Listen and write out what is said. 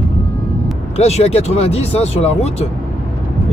Donc là, je suis à 90 hein, sur la route.